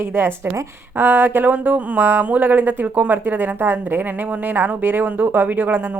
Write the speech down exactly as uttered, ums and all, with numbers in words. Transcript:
ಇದೆ ಅಷ್ಟೇ. ಕೆಲವೊಂದು ಮೂಲಗಳಿಂದ ತಿಳ್ಕೊಂಬರ್ತಿರೋದೇನಂತ ಅಂದರೆ, ನಿನ್ನೆ ಮೊನ್ನೆ ನಾನು ಬೇರೆ ಒಂದು ವಿಡಿಯೋಗಳನ್ನು.